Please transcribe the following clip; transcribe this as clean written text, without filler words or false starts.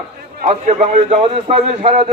আজকে বাংলাদেশ জামায়াতে ইসলামী সারা।